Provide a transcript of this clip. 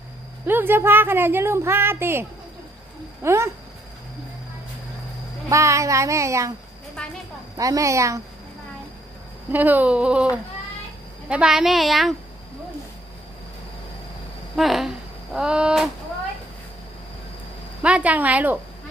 ลืมเสื้อผ้าคะแนนจะลืมผ้าติ เออ บายบายแม่ยัง บ๊ายบายแม่ก่อน บายแม่ยัง บ๊ายบาย โอ้โห บายบายแม่ยัง เออ มาจากไหนลูก